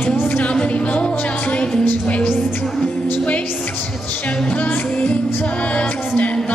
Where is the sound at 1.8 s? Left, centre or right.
Left.